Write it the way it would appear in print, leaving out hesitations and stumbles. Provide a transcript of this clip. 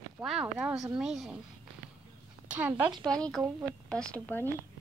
Wow, that was amazing. Can Bugs Bunny go with Buster Bunny?